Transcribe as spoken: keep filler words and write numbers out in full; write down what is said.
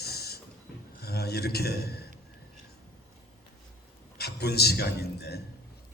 아, 이렇게 바쁜 시간인데.